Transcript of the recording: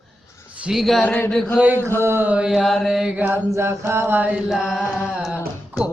Cigarette খই খই আরে গাঞ্জা খাওয়াইলা।